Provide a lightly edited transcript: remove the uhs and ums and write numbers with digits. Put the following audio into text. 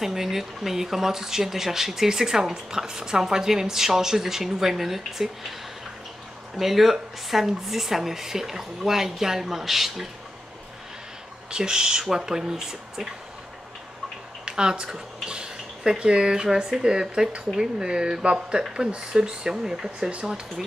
5 minutes, mais il est comme, ah, tu viens te chercher. Tu sais, il sait que ça va me faire du bien, même si je sors juste de chez nous 20 minutes, tu sais. Mais là, samedi, ça me fait royalement chier que je sois pognée ici, tu sais. En tout cas. Fait que je vais essayer de peut-être trouver une... Bon, peut-être pas une solution, mais il n'y a pas de solution à trouver.